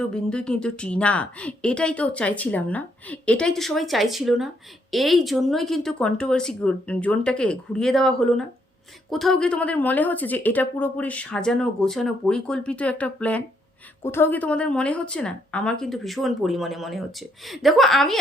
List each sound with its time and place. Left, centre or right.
0.1 s a woman's voice: centre